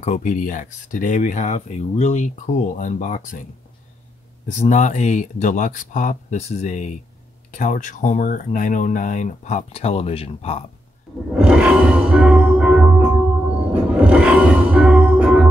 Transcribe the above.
PDX. Today we have a really cool unboxing. This is not a deluxe pop, this is a Couch Homer 909 Pop Television Pop.